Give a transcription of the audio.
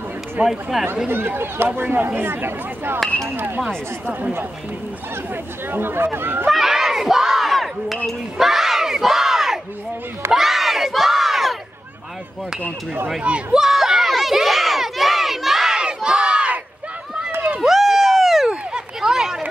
Mike Flash, get in here. Stop worrying about candy. Myers, stop worrying about candy. Who are we? Myers Park! Who are we? Myers Park! Who are we? Myers Park! Myers Park on three, right here. 1, 2, 3, Myers Park! Woo!